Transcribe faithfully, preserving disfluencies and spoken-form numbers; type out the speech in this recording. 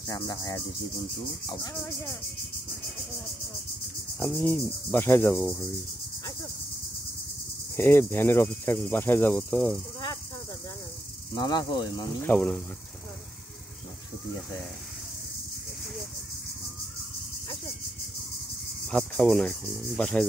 আমরা হয়া দিছি কিন্তু। আমি বাসায় যাব ভাবি, এ ভ্যানের অপেক্ষা করছি, বাসায় যাব তো। মামা কই? মামি খাবো না, ভাত খাবো। ছুটি আছে। ভাত খাবো না এখন, আমি বাসায়।